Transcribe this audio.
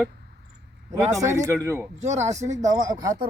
તોય તમે રિઝલ્ટ જુઓ. જો રાસાયણિક દવા ખાતર.